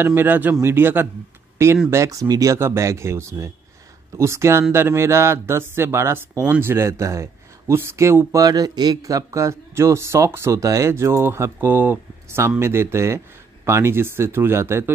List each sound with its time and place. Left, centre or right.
0.0 s speech: right
1.9 s speech: right
8.4 s speech: right
9.0 s speech: right